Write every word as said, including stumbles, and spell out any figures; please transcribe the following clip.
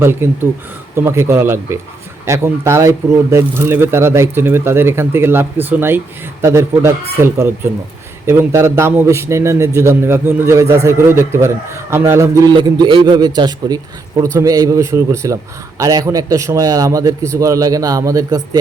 কিন্তু তোমাকে করা লাগবে। এখন তারাই পুরো দেখভাল নেবে, তারা দায়িত্ব নেবে, তাদের এখান থেকে লাভ কিছু নাই তাদের প্রোডাক্ট সেল করার জন্য, এবং তারা দামও বেশি নেয় না, ন্যায্য দাম নেবে। আপনি অন্য জায়গায় যাচাই করেও দেখতে পারেন। আমরা আলহামদুলিল্লাহ কিন্তু এইভাবে চাষ করি, প্রথমে এইভাবে শুরু করছিলাম, আর এখন একটা সময় আর আমাদের কিছু করা লাগে না, আমাদের কাছ থেকে।